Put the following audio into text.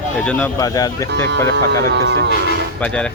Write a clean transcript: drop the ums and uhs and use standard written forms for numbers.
এই জন্য বাজার দেখতে একবারে ফাঁকা লাগতেছে বাজার।